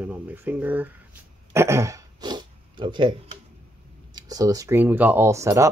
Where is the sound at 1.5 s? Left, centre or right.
Centre.